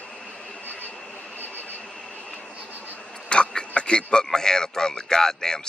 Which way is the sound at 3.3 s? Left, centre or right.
Left.